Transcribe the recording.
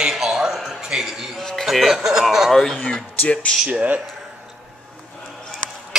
K-R or K-E? K-R, you dipshit.